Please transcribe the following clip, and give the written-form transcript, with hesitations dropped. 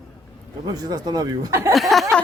To bym się zastanowił.